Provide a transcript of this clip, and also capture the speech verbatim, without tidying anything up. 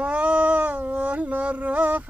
Ağlar.